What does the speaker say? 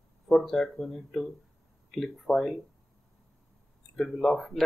For that we need to click file. It will be left